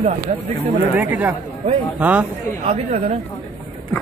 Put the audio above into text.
देख के जा। हाँ। आगे चला जाना।